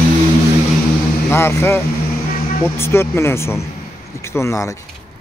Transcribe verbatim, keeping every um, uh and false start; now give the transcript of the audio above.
Narxi o'ttiz to'rt million so'm, ikki tonnalik.